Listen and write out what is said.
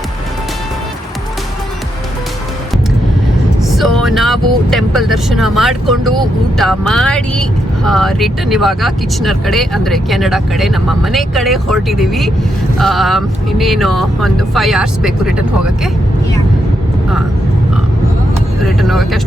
So ನಾವು temple ದರ್ಶನ ಮಾಡಿಕೊಂಡು, ಊಟ ಮಾಡಿ, ರಿಟರ್ನ್ ಇವಾಗ ಕಿಚ್ನರ್ ಕಡೆ, ಅಂದರೆ ಕೆನಡಾ ಕಡೆ, ನಮ್ಮ ಮನೆ ಕಡೆ ಹೊರಟಿದ್ದೀವಿ. ಇನ್ನೇನು ಒಂದು 5 ಅವರ್ಸ್ ಬೇಕು ರಿಟರ್ನ್ ಹೋಗೋಕ್ಕೆ. ಹಾಂ, ರಿಟರ್ನ್ ಹೋಗೋಕ್ಕೆ. ಅಷ್ಟು.